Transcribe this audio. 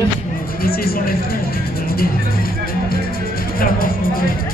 Mais c'est son lève. Regardez.